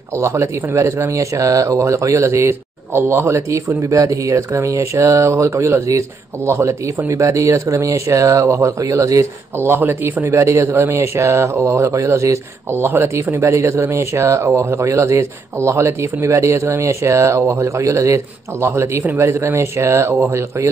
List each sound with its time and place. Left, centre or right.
0.2 s speech: right
9.6 s speech: right
12.7 s speech: right